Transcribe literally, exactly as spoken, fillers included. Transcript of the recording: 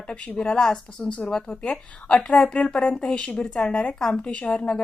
वाटप शिबिराला आजपासून सुरुवात होते. अठरा एप्रिलपर्यंत हे शिबिर चालणार आहे. कामठी शहर नगर.